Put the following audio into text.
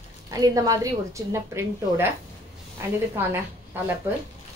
And இந்த மாதிரி ஒரு சின்ன பிரிண்டோட. அண்ட் இதுக்கான தலைப்பு.